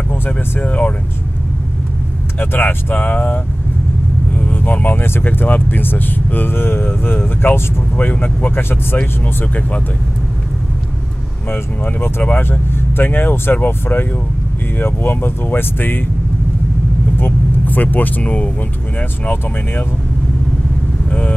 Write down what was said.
Com os EBC Orange. Atrás está normal, nem sei o que é que tem lá de pinças, de calços, porque veio com a caixa de 6, não sei o que é que lá tem. Mas a nível de travagem tem é o servo-freio e a bomba do STI, que foi posto no, onde tu conheces, no Auto Meinedo.